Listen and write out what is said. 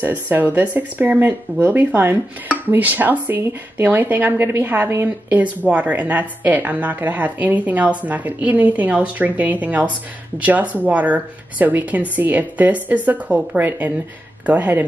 So this experiment will be fun. We shall see. The only thing I'm going to be having is water, and that's it. I'm not going to have anything else. I'm not going to eat anything else, drink anything else, just water, so we can see if this is the culprit and go ahead and